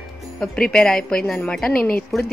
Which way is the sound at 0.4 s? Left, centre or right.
Centre.